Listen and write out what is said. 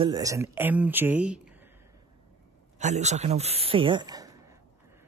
There's an MG. That looks like an old Fiat.